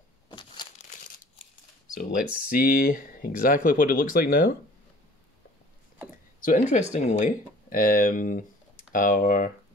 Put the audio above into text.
So let's see exactly what it looks like now. So interestingly, our